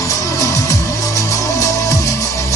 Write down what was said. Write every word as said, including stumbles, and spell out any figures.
(no speech)